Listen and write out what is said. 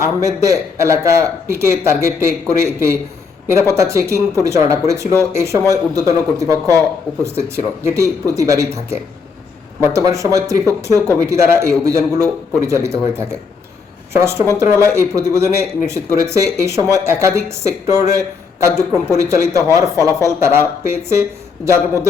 Ahmed এলাকাটিকে target করে একটি নিরাপত্তা চেকিং পরিচালনা করেছিল। এই সময় ঊর্ধ্বতন কর্তৃপক্ষ উপস্থিত ছিল, যেটি প্রতিবারই থাকে। বর্তমান সময় ত্রিপক্ষীয় কমিটি দ্বারা এই অভিযানগুলো পরিচালিত হয়ে থাকে। স্বরাষ্ট্র মন্ত্রণালয় এই প্রতিবেদনে নিশ্চিত করেছে, এই সময় একাধিক সেক্টরে কার্যক্রম পরিচালিত হওয়ার ফলাফল তারা পেয়েছে, যার মধ্যে